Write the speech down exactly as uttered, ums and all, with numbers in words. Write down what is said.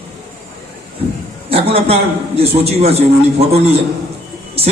এখন আপনার যে সচিব আছেন, উনি ফটো নিয়ে।